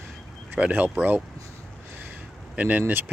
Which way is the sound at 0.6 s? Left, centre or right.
Right.